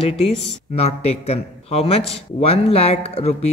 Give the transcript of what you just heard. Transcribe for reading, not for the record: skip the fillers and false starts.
It is not taken. How much? 1 lakh rupees.